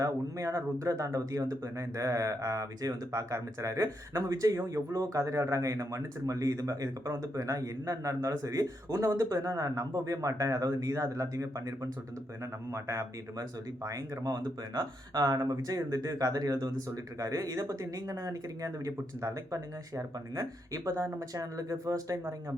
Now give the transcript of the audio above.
உண்மையான ருத்ர தாண்டவத்தையே வந்து பார்த்தீங்கன்னா இந்த விஜய் வந்து பார்க்க ஆரம்பிச்சுறாரு. நம்ம விஜயும் எவ்வளோ கதறி அழுறாங்க, என்னை மன்னிச்சிரு மல்லி, இதுக்கப்புறம் வந்து பார்த்தீங்கன்னா என்ன நடந்தாலும் சரி உன்னை வந்து பார்த்தீங்கன்னா நான் நம்பவே மாட்டேன். அதாவது நீ தான் அது எல்லாத்தையுமே பண்ணியிருப்பேன்னு சொல்லிட்டு வந்து பார்த்தீங்கன்னா நம்ப மாட்டேன் அப்படின்ற மாதிரி சொல்லி பயங்கரமாக வந்து பார்த்தீங்கன்னா நம்ம விஜய் இருந்துட்டு கதறி எழுது வந்து சொல்லிட்டு இருக்காரு. இதை பற்றி நீங்கள் என்ன நினைக்கிறீங்க? அந்த வீடியோ பிடிச்சிருந்தா லைக் பண்ணுங்க, ஷேர் பண்ணுங்க. இப்போ தான் நம்ம சேனலுக்கு ஃபர்ஸ்ட் டைம் வரீங்க.